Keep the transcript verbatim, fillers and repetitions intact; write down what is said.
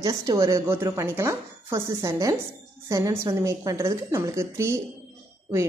Just ஒரு go through பண்ணிக்கலாம். First sentence sentence வந்து மேக் பண்ணுறதுக்கு நம்மளுக்கு த்ரீ.